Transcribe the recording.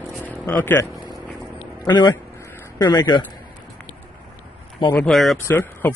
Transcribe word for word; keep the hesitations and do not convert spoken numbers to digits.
Okay. Anyway, we're gonna make a multiplayer episode. Hopefully.